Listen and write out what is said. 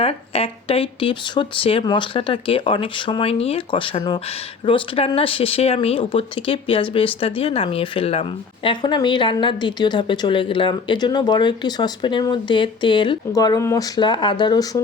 একটাই টিপস হচ্ছে মশলাটাকে অনেক সময় নিয়ে কষানো। রোস্ট রান্নার শেষে আমি উপর থেকে পেঁয়াজ বেরেস্তা দিয়ে নামিয়ে ফেললাম। এখন আমি রান্নার দ্বিতীয় ধাপে চলে গেলাম। এজন্য বড় একটি সসপ্যানের মধ্যে তেল, গরম মশলা, আদা রসুন।